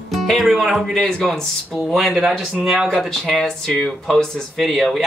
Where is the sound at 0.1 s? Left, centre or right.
Centre.